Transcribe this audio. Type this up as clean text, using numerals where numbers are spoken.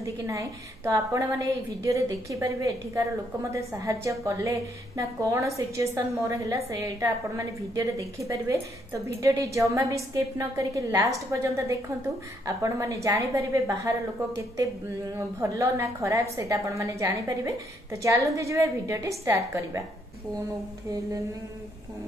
କି ନାହିଁ। ତ ଆପଣମାନେ ଏଇ ଭିଡ଼ିଓରେ ଦେଖିପାରିବେ ଏଠିକାର ଲୋକ ମୋତେ ସାହାଯ୍ୟ କଲେ ନା କ'ଣ ସିଚୁଏସନ୍ ମୋର ହେଲା, ସେଇଟା ଆପଣମାନେ ଭିଡ଼ିଓରେ ଦେଖିପାରିବେ। ତ ଭିଡ଼ିଓଟି ଜମା ବି ସ୍କିପ୍ ନ କରିକି ଲାଷ୍ଟ ପର୍ଯ୍ୟନ୍ତ ଦେଖନ୍ତୁ, ଆପଣମାନେ ଜାଣିପାରିବେ ବାହାର ଲୋକ କେତେ ଭଲ ନା ଖରାପ, ସେଇଟା ଆପଣମାନେ ଜାଣିପାରିବେ। ତ ଚାଲନ୍ତୁ ଯିବା, ଭିଡ଼ିଓଟି ଷ୍ଟାର୍ଟ କରିବା। ଫୋନ୍ ଉଠେଇଲେନି।